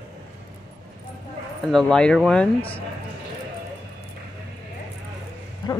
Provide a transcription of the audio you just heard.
And the lighter ones. I don't